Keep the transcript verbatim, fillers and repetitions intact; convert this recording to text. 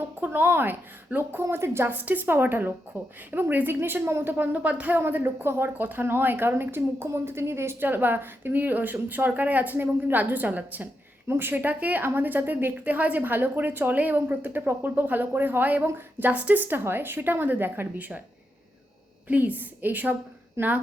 লক্ষ্য নয়, লক্ষ্য আমাদের জাস্টিস পাওয়াটা লক্ষ্য। এবং রেজিগনেশন মমতা বন্দ্যোপাধ্যায়ও আমাদের লক্ষ্য হওয়ার কথা নয়, কারণ একটি মুখ্যমন্ত্রী তিনি দেশ চাল বা তিনি সরকারে আছেন এবং তিনি রাজ্য চালাচ্ছেন, এবং সেটাকে আমাদের যাতে দেখতে হয় যে ভালো করে চলে এবং প্রত্যেকটা প্রকল্প ভালো করে হয় এবং জাস্টিসটা হয়, সেটা আমাদের দেখার বিষয়। প্লিজ এইসব না।